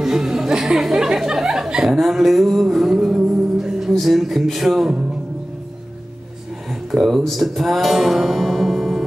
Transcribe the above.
And I'm losing control. Goes the power.